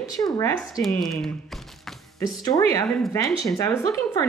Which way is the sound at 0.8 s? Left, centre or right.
Centre.